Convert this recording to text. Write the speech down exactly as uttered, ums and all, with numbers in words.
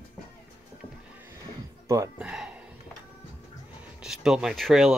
But just built my trail.